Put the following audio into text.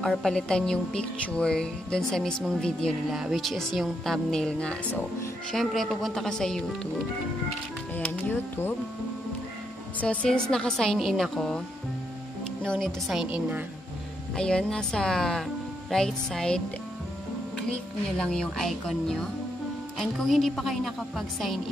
Or palitan yung picture dun sa mismong video nila, which is yung thumbnail nga. So, syempre, pupunta ka sa YouTube. Ayan, YouTube. So, since naka-sign in ako, no need to sign in na. Ayun, nasa right side, click nyo lang yung icon nyo. And kung hindi pa kayo nakapag-sign